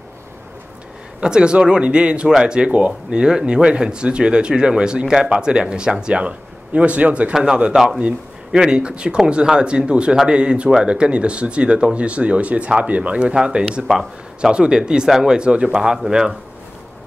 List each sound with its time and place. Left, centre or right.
1.2 s speech: centre
13.8 s a man's voice: centre